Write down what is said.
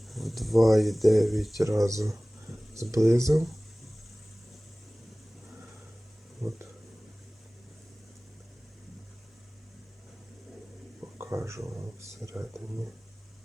В 2,9 разу зблизив. От. Покажу вам всередині.